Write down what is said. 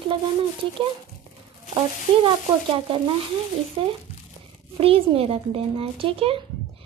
लगाना है, ठीक है। और फिर आपको क्या करना है, इसे फ्रीज में रख देना है, ठीक है।